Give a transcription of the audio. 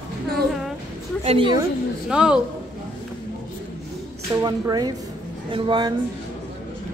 No. And you? No. So one brave and one.